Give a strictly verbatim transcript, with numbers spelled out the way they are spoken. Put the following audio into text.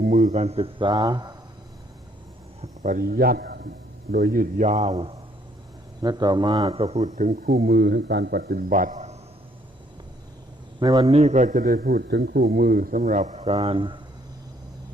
มือการศึกษา ปริยัติโดยยืดยาว และต่อมาก็พูดถึงคู่มือแห่งการปฏิบัติ ในวันนี้ก็จะได้พูดถึงคู่มือสำหรับการ